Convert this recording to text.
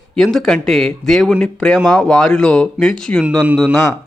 ఎందుకంటే దేవుని ప్రేమ వారిలో నిలిచియున్నందున.